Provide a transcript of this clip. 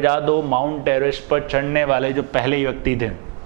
दो mount Everest पर चढ़ने वाले जो पहले व्यक्ति थे।